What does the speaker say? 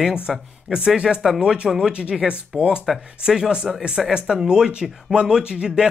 Seja esta noite uma noite de resposta, seja esta noite uma noite de